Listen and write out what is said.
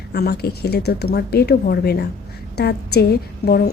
আমাকে খেলে তো তোমার পেটও ভরবে না, তার চেয়ে বরং।